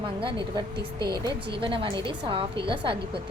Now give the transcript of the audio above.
నిర్వర్తిస్తేనే జీవనం అనేది సాఫీగా సాగిపోతుంది.